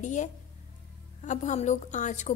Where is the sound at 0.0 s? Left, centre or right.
Left.